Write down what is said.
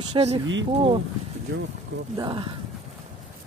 Душе легко. Легко. Да.